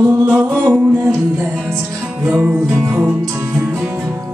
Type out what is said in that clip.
Alone at last, rolling home to you.